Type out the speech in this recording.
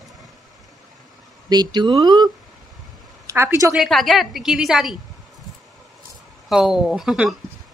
बेटू आपकी चॉकलेट खा गया कीवी सारी हो।